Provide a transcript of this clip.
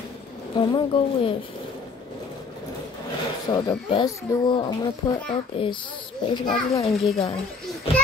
I'm gonna go with, so the best duo I'm gonna put up is Space Godzilla and Gigan.